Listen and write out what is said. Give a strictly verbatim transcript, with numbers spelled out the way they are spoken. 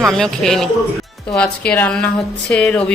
আমিও খেয়ে নিই। তো আজকে রান্না হচ্ছে রবি।